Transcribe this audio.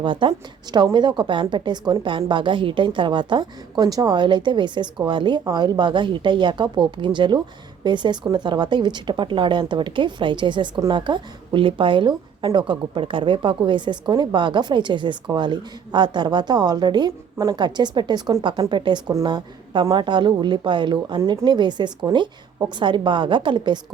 తర్వాత స్టవ్ మీద ఒక ప్యాన్ పెట్టేసుకొని ప్యాన్ బాగా హీట్ అయిన తర్వాత కొంచెం ఆయిల్ అయితే వేసేసుకోవాలి. ఆయిల్ బాగా హీట్ అయ్యాక పోపు గింజలు వేసేసుకున్న తర్వాత ఇవి చిటపట్లాడేంత వరకు ఫ్రై చేసేసుకున్నాక ఉల్లిపాయలు అండ్ ఒక గుప్పడి కరివేపాకు వేసేసుకొని బాగా ఫ్రై చేసేసుకోవాలి. ఆ తర్వాత ఆల్రెడీ మనం కట్ చేసి పెట్టేసుకొని పక్కన పెట్టేసుకున్న టమాటాలు, ఉల్లిపాయలు అన్నిటినీ వేసేసుకొని ఒకసారి బాగా కలిపేసుకోవాలి.